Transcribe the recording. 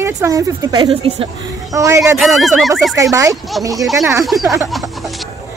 Minutes lang yung 50 pesos isa. Oh my God, ano, gusto mo pa sa Skybike? Tumigil ka na.